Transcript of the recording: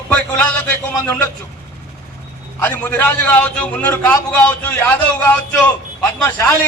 30 కులాలకు ఎక్కువ మంది ఉండొచ్చు. అది ముదిరాజు కావచ్చు, మున్నూరు కాపు కావచ్చు, యాదవ్ కావచ్చు, పద్మశాలి.